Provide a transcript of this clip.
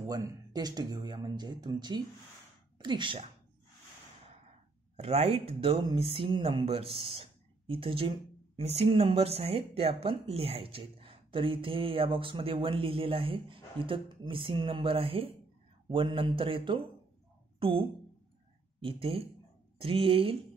1 test घेऊया, म्हणजे तुमची परीक्षा. Write the missing numbers. इथं जे मिसिंग नंबर्स आहेत ते आपण लिहायचे आहेत. तर इथे या बॉक्समध्ये 1 लिहिलेलं आहे. इथं मिसिंग नंबर आहे 1, नंतर येतो 2, इथे 3 येईल.